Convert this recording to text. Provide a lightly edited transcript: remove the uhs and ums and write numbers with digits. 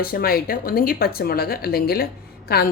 ആവശ്യമായിട്ട് ഒന്നെങ്കിൽ പച്ചമുളക് അല്ലെങ്കിൽ.